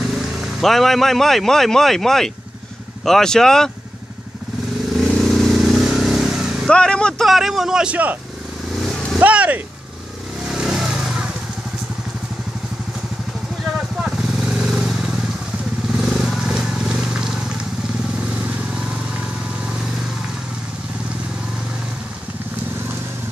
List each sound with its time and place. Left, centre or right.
0.1 s a man's voice: centre
5.1 s vehicle: centre
6.7 s vehicle: centre
7.2 s a man's voice: centre
8.7 s vehicle: centre
9.2 s speech: centre
10.5 s vehicle: centre
13.7 s vehicle: centre